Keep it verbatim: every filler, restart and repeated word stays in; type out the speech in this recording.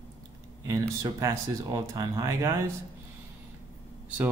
And surpasses all-time high, guys. So.